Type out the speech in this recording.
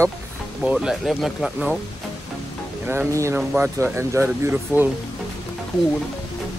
Up about like 11 o'clock now. You know what I mean? I'm about to enjoy the beautiful pool.